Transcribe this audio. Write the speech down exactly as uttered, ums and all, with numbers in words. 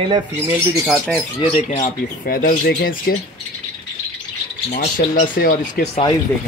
है, फीमेल भी दिखाते हैं। ये देखें आप, ये फैदर्स देखें इसके माशाल्लाह से, और इसके साइज़ देखें।